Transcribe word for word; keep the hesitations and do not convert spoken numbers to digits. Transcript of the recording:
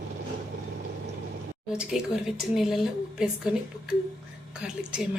రోజుకి గోరువెచ్చని నీళ్ళల్లో ఉప్పేసుకొని గార్లిక్ చేయమని.